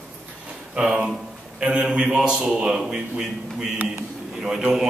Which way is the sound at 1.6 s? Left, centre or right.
Right.